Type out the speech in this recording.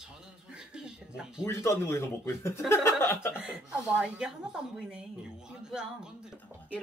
저는 솔직히 뭐 보이지도 않는 거에서 먹고 있네. 아, 와, 이게 하나도 안 보이네. 이게 뭐야?